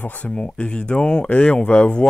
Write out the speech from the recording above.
Forcément évident, et on va avoir